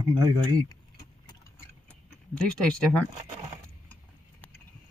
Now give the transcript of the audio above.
Now you gotta eat. These taste different.